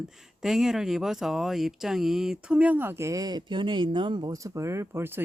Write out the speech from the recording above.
냉해를 입어서 잎장이 투명하게 변해 있는 모습을 볼 수.